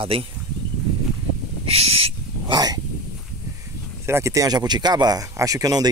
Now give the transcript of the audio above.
Hein? Vai. Será que tem a jabuticaba? Acho que eu não dei.